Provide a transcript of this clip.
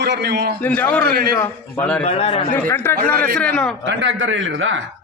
ನೀವು? ನಿಮ್ದು ಯಾವ ಊರು ನಿಮ್ದು? ಬಳ್ಳಾರಿ. ನಿಮ್ ಕಾಂಟ್ರಾಕ್ಟರ್ ಹೆಸರೇನು? ಕಾಂಟ್ರಾಕ್ಟರ್ ಹೇಳಿರದ?